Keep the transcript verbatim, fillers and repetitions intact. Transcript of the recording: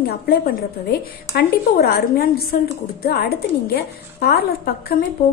நீங்கள் அப்ளை பண்ணுறப்பவே கண்டிப்பாக ஒரு அருமையான ரிசல்ட் கொடுத்து அடுத்து நீங்கள் பார்லர் பக்கமே போக.